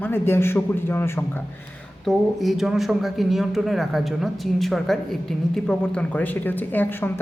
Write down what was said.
মানে 150 কোটি জনসংখ্যা। তো এই জনসংখ্যাকে নিয়ন্ত্রণে রাখার জন্য চীন সরকার একটি নীতি প্রবর্তন করে, সেটি হচ্ছে এক সন্তান।